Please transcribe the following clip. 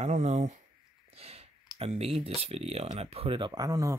I don't know. I made this video and I put it up. I don't know.